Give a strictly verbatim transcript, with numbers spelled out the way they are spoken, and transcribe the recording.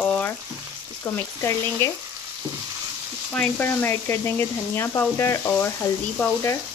और इसको मिक्स कर लेंगे। इस पॉइंट पर हम ऐड कर देंगे धनिया पाउडर और हल्दी पाउडर।